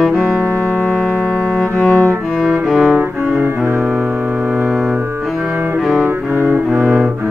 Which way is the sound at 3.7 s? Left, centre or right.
Right.